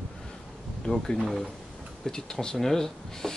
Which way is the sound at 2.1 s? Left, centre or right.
Centre.